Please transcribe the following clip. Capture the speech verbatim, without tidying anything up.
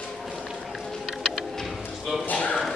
Slow.